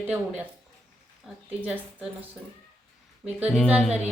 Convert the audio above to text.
तेवढ्यात, अति जास्त नसून. मी कधीच आजारी.